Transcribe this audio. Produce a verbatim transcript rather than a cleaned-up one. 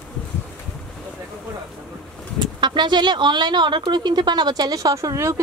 আপনারা চাইলে অনলাইনে অর্ডার করে কিনতে পারেন, আবার চাইলে সরাসরিও।